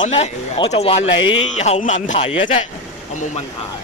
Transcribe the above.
咧，我就話你有問題嘅啫。我冇問題。